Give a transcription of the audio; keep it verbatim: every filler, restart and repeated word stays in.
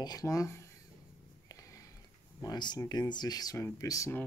Auch mal. Meistens gehen sie sich so ein bisschen.